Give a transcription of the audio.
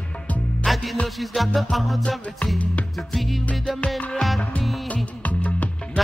And you know she's got the authority to deal with a man like me.